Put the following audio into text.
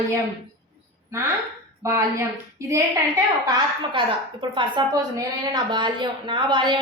నా బాల్యం ఇదేంటంటే ఒక ఆత్మకథ. ఇప్పుడు ఫర్ సపోజ్ నేనైనా నా బాల్యం.